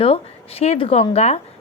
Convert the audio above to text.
Swetganga.